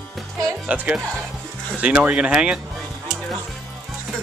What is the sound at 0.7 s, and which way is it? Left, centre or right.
Speech, centre.